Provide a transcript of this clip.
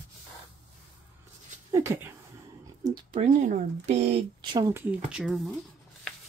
Okay, let's bring in our big chunky journal.